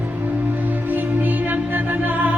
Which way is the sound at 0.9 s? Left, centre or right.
Right.